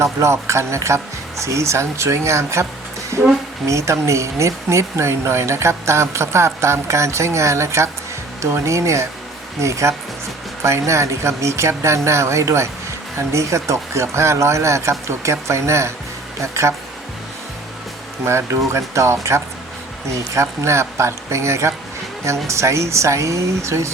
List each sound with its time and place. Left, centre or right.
0.0 s speech: right
3.7 s speech: right
18.3 s speech: right